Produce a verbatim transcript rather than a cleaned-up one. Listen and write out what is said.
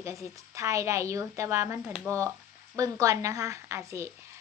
ก็สิถ่ายได้อยู่แต่ว่ามันเพิ่นบ่เบิ่งก่อนนะคะ อาจสิ